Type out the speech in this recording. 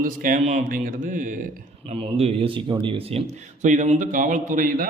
வந்து ஸ்கேமா அப்படிங்கிறது நம்ம வந்து யோசிக்க வேண்டிய விஷயம். ஸோ இதை வந்து காவல்துறை தான்.